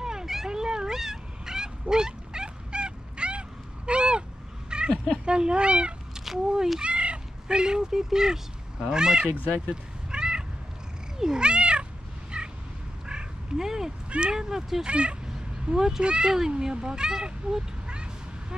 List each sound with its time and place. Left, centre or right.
0.0 s cat: centre
4.6 s a sound: right
5.2 s speech: right
6.1 s cat: centre
6.8 s speech: right
9.7 s cat: centre
12.3 s vehicle: right
13.0 s quack: centre
14.0 s a sound: right
14.3 s speech: centre
14.9 s speech: right
15.2 s cat: centre
16.0 s speech: right